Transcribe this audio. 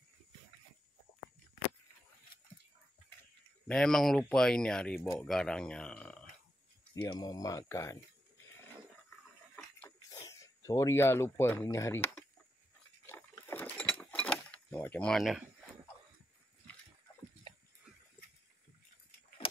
Memang lupa ini hari bawa garangnya. Dia mau makan. Sorry ya, lupa ini hari. Macam mana?